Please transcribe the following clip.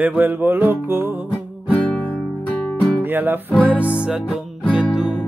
Me vuelvo loco, ni a la fuerza con que tú.